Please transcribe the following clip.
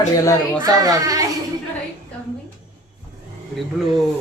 ಎಲ್ಲರೂ ಹೊಸ ವ್ಲಾಗ್. ಇಬ್ರು.